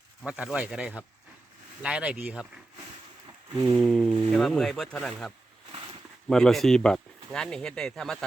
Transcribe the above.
มาตัดอ้อยก็ได้ครับ รายได้ดีครับ แต่ว่าเมื่อยเบิดเท่านั้นครับ มัดละ 4 บาท งานนี่เฮ็ดได้ถ้ามาตัด